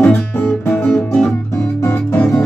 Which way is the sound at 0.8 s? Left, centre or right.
Centre.